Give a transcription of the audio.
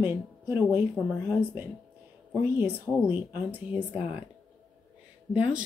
Put away from her husband, for he is holy unto his God. Thou